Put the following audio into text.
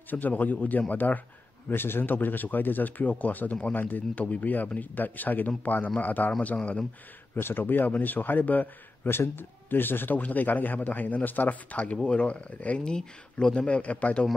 ꯏꯆꯝ ꯆꯝꯕ ꯑꯩꯈꯣꯏꯒꯤ ꯎꯗ꯭ꯌꯝ ꯑꯥꯙꯥꯔ ꯔꯦꯖꯤꯁꯇ꯭ꯔꯦꯁꯟ ꯇꯧꯕꯁꯦ ꯀꯩꯁꯨ ꯀꯥꯏꯗꯦ, just free of cost ꯑꯗꯨꯝ ꯑꯣꯟꯂꯥꯏꯟꯗ ꯑꯗꯨꯝ ꯇꯧꯕꯤꯕ ꯌꯥꯕꯅꯤ꯫ ꯏꯁꯥꯒꯤ ꯑꯗꯨꯝ ꯄꯥꯟ ꯑꯃ, ꯑꯥꯙꯥꯔ ꯑꯃ ꯆꯪꯉꯒ ꯑꯗꯨꯝ ꯔꯦꯖꯤꯁꯇꯔ ꯇꯧꯕ ꯌꯥꯕꯅꯤ꯫ ꯁꯣ ꯍꯥꯏꯔꯤꯕ ꯔꯦꯖꯤꯁꯇ꯭ꯔꯦꯁꯟ ꯇꯧꯕꯁꯤꯅ ꯀꯩ ꯀꯥꯟꯅꯒꯦ ꯍꯥꯏꯕ ꯃꯇꯝꯗ, ꯍꯌꯦꯡ ꯅꯪꯅ ꯁ꯭ꯇꯥꯔꯠ ꯑꯞ ꯊꯥꯈꯤꯕ ꯑꯣꯏꯔꯣ, ꯑꯦꯅꯤ ꯂꯣꯟ ꯑꯃ ꯑꯦꯄ꯭ꯂꯥꯏ ꯇꯧꯕ।